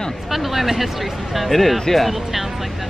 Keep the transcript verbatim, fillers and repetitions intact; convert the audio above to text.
It's fun to learn the history sometimes. It is, yeah. Little towns like this.